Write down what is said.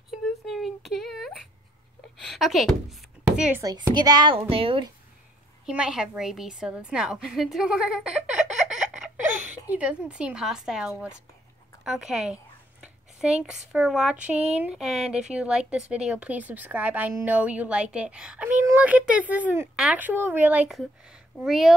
He doesn't even care. Okay, seriously, skedaddle, dude. He might have rabies, so let's not open the door. He doesn't seem hostile. Okay. Thanks for watching, and if you like this video, please subscribe. I know you liked it. I mean, look at this. This is an actual real, like, real.